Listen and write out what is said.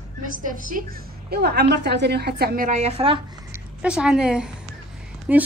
ما شتافشي. ايوا عمرت عاوتاني واحد التعميره أخرى باش عن.